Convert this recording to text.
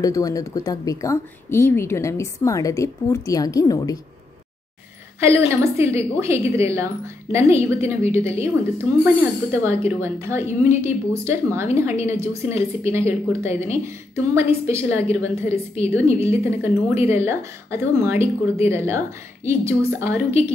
ಮಾಡೋದು ಅನ್ನೋದು ಗೊತ್ತಾಗಬೇಕಾ? ಈ ವಿಡಿಯೋನ ಮಿಸ್ ಮಾಡದೆ ಪೂರ್ತಿಯಾಗಿ ನೋಡಿ. ಹಲೋ, ನಮಸ್ತೆ ಎಲ್ರಿಗೂ, ಹೇಗಿದ್ರೆಲ್ಲ? ನನ್ನ ಇವತ್ತಿನ ವಿಡಿಯೋದಲ್ಲಿ ಒಂದು ತುಂಬಾ ಅದ್ಭುತವಾಗಿರುವಂತಹ ಇಮ್ಯುನಿಟಿ ಬೂಸ್ಟರ್ ಮಾವಿನ ಹಣ್ಣಿನ ಜ್ಯೂಸಿನ ರೆಸಿಪಿನ ಹೇಳ್ಕೊಡ್ತಾ ಇದ್ದೀನಿ. ತುಂಬಾ ಸ್ಪೆಷಲ್ ಆಗಿರುವಂಥ ರೆಸಿಪಿ ಇದು. ನೀವು ಇಲ್ಲಿ ತನಕ ನೋಡಿರಲ್ಲ ಅಥವಾ ಮಾಡಿ ಕುಡ್ದಿರಲ್ಲ. ಈ ಜ್ಯೂಸ್ ಆರೋಗ್ಯಕ್ಕೆ